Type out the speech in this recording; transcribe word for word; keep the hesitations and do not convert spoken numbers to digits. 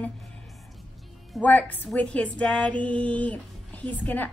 Works with his daddy. He's gonna